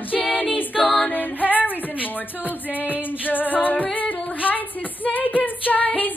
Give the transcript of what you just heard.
Ginny's gone and Harry's in mortal danger. Tom Riddle hides his snake inside. His